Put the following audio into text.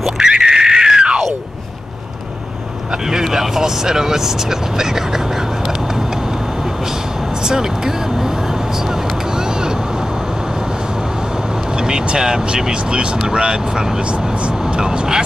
Wow! I knew that falsetto was still there. It sounded good, man. It sounded good. In the meantime, Jimmy's losing the ride in front of us and telling us. I